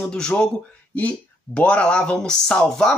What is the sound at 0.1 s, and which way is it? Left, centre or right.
Speech, centre.